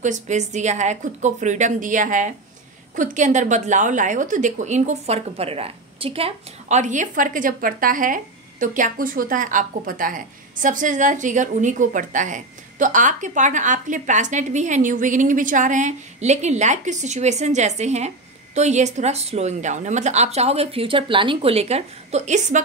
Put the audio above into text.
को स्पेस दिया है, खुद को फ्रीडम दिया है, खुद के अंदर बदलाव लाए हो, तो देखो इनको फर्क पड़ रहा है, ठीक है। और ये फर्क जब पड़ता है तो क्या कुछ होता है आपको पता है, सबसे ज्यादा ट्रिगर उन्हीं को पड़ता है। तो आपके पार्टनर आपके लिए पैशनेट भी है, न्यू बिगिनिंग भी चाह रहे हैं, लेकिन लाइफ की सिचुएशन जैसे हैं तो ये थोड़ा स्लोइंग डाउन है। मतलब आप चाहोगे फ्यूचर प्लानिंग को लेकर तो इस वक्त।